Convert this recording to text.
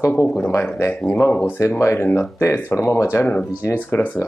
カ航空のマイルね、2万5000マイルになって、そのまま JAL のビジネスクラスが